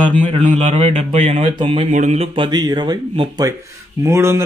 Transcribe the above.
260, 70, 80, 90, 310, 20, 30, 300.